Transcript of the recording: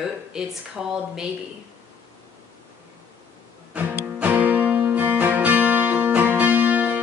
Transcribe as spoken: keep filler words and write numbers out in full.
It's called Maybe.